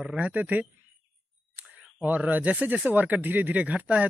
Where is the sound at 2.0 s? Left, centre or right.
Right.